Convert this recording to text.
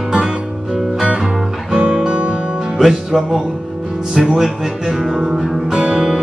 Nuestro amor se vuelve eterno.